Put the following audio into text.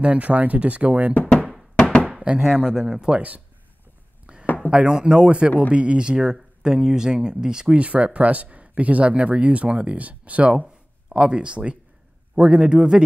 Than trying to just go in and hammer them in place. I don't know if it will be easier than using the SqueezeFret press because I've never used one of these. So obviously we're going to do a video.